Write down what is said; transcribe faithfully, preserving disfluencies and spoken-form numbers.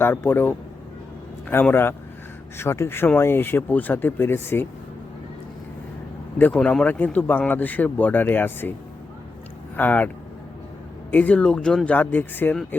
তারপরেও আমরা সঠিক সময়ে এসে পৌঁছাতে পেরেছি। দেখুন, আমরা কিন্তু বাংলাদেশের বর্ডারে আছি। আর এই যে লোকজন যা দেখছেন।